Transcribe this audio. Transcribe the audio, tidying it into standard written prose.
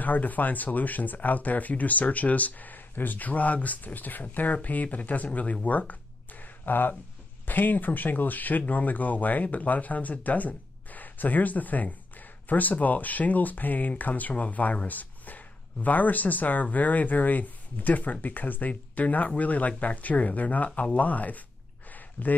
Hard to find solutions out there. If you do searches, there's drugs, there's different therapy, but it doesn't really work. Pain from shingles should normally go away, but a lot of times it doesn't. So here's the thing. First of all, shingles pain comes from a virus. Viruses are very, very different because they're not really like bacteria. They're not alive.